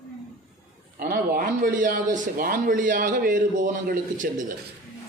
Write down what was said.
ஆனால் வான்வழியாக வேறு புவனங்களுக்கு செல்லுதல்.